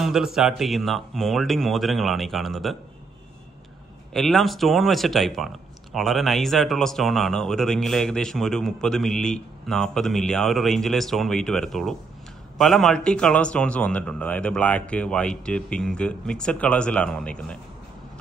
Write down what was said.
മുതൽ സ്റ്റാർട്ട് ചെയ്യുന്ന മോൾഡിംഗ് മോതിരങ്ങളാണ് ഈ കാണുന്നത്. എല്ലാം സ്റ്റോൺ വെച്ച ടൈപ്പാണ്. വളരെ നൈസായിട്ടുള്ള സ്റ്റോണാണ്. ഒരു റിങ്ങിൽ ഏകദേശം ഒരു 30 മില്ലി 40 മില്ലി ആ ഒരു റേഞ്ചിലെ സ്റ്റോൺ വെയിറ്റ് വരത്തുള്ളൂ. പല multi colour stones വന്നിട്ടുണ്ട്. അതായത് black, white, pink, mixed കളേഴ്സിലാണ് വന്നിരിക്കുന്നത്.